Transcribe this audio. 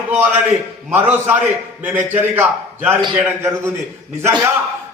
పోవాలని మరోసారి మేము హెచ్చరిక జారీ చేయడం జరుగుతుంది. నిజంగా.